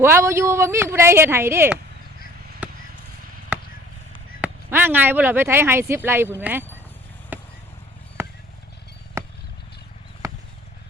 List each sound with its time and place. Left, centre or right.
0.0 s speech: centre
2.6 s chop: centre
4.4 s speech: centre
7.3 s vehicle: centre
9.2 s wild animals: centre